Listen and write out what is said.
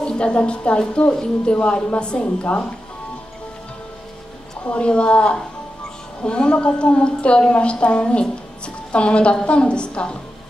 いただきたいというではありませんか。これは本物かと思っておりましたのに、作ったものだったのですか。